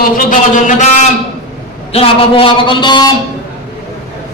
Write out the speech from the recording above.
শ্রদ্ধাভাজন নেতা জনাব আবু আকন্দ।